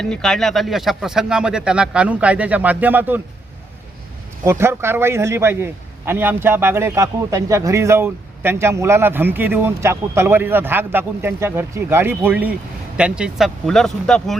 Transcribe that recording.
त्यांनी काढण्यात आली. अशा प्रसंगामध्ये त्यांना कानून कायद्याच्या माध्यमातून कठोर कारवाई झाली पाहिजे. आणि आमच्या बागडे काकू त्यांच्या घरी जाऊन त्यांच्या मुलांना धमकी देऊन चाकू तलवारीचा धाक दाखवून त्यांच्या घरची गाडी फोडली, त्यांच्या इथचा कूलरसुद्धा फोडला.